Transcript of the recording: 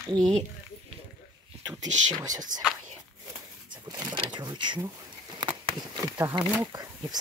І тут іще ось оце моє. Це будемо брати вручну. І таганок, і все.